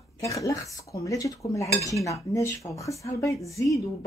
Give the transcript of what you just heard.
لا خصكم، لا جاتكم العجينة ناشفة وخصها البيض، زيدوا.